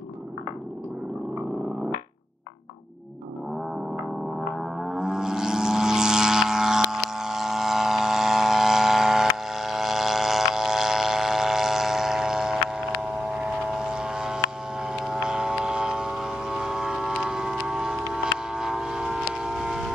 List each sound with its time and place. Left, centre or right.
4.4 s vehicle: centre